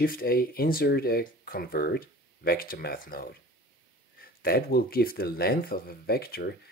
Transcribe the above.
Shift A, insert a convert vector math node. That will give the length of a vector